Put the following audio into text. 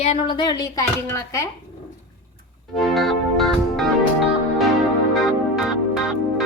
ചെയ്യാനുള്ളതേ ഉള്ളൂ ഈ കാര്യങ്ങളൊക്കെ.